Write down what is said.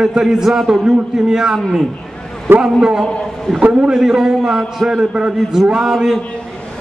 Caratterizzato gli ultimi anni, quando il Comune di Roma celebra gli Zuavi.